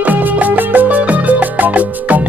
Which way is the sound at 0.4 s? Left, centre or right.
Right.